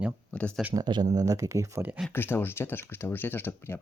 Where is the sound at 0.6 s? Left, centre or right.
Centre.